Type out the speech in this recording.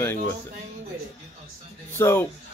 Thing with it. So.